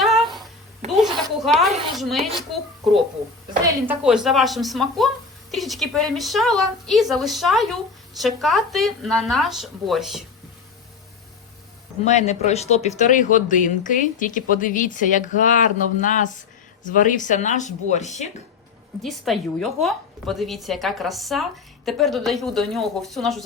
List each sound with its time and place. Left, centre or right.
0.0 s a sound: centre
2.0 s speech: centre
3.6 s a woman's voice: centre
4.0 s a woman's voice: centre
12.0 s a woman's voice: left
19.0 s a woman's voice: centre